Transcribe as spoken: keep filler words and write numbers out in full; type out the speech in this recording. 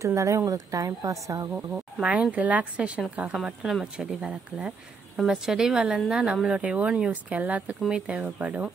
இருந்தாலே உங்களுக்கு time pass ஆகும். மைண்ட் ரிலாக்ஸேஷனுக்காக மட்டும் நம்ம செடி வளர்க்கல. நம்ம செடி வளர்ந்தா நம்மளுடைய ஓன் யூஸ்க்கு எல்லாத்துக்குமே தேவைப்படும்.